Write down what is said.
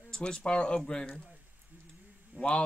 Twitch Power Upgrader. Wild.